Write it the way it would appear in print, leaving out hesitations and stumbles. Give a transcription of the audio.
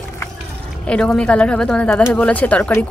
এরকমই কালার হবে। তোমাদের দাদাভাই বলেছে তরকারি।